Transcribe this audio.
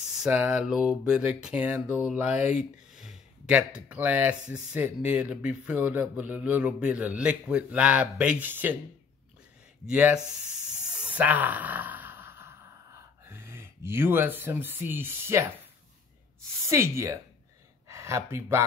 A little bit of candlelight. Got the glasses sitting there to be filled up with a little bit of liquid libation. Yes, sir. USMC Chef. See ya. Happy